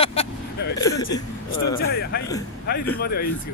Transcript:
だから人んち入るまではいいんですけど。